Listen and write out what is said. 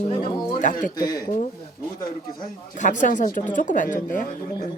어깨 쪽고 갑상선 쪽도 조금 안 좋네요.